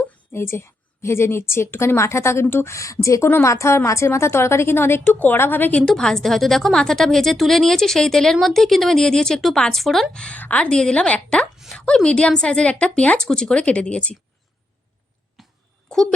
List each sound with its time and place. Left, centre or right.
0.3 s a woman's voice: left
2.4 s a woman's voice: left
2.7 s a woman's voice: left
5.0 s a woman's voice: left
5.9 s a woman's voice: centre
9.4 s speech: centre
10.1 s a woman's voice: centre
10.3 s a woman's voice: left
13.1 s a woman's voice: centre
15.4 s a sound: centre